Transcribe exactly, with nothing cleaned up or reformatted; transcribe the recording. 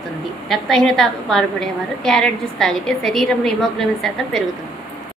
రక్తహీనత బాధపడేవారు carrot juice తాగితే శరీరంలో హిమోగ్లోబిన్ శాతం పెరుగుతుంది.